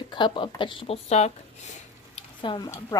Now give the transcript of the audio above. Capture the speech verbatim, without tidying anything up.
A cup of vegetable stock, some broccoli.